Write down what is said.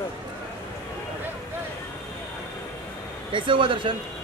कैसे हुआ दर्शन?